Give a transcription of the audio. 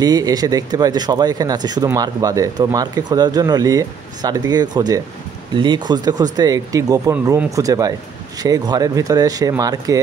লি এসে দেখতে পায় যে সবাই এখানে আছে, শুধু মার্ক বাদে। তো মার্ককে খোঁজার জন্য লি চারিদিকে খোঁজে। লি খুঁজতে খুঁজতে একটি গোপন রুম খুঁজে পায়। সেই ঘরের ভিতরে সে মার্ককে।